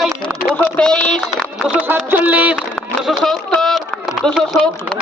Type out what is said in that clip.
223, 247, 270, 270।